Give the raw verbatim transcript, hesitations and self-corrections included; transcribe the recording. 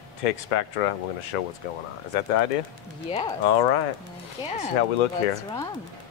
Take spectra. We're gonna show what's going on. Is that the idea? Yes. All right. Again, Let's see how we look here. Let's run.